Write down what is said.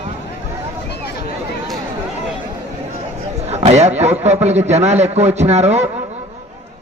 అయ్యా, కోర్టు లోపలికి జనాలు ఎక్కువ వచ్చినారు.